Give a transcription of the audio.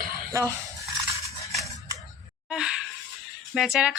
নাও। বেচারা।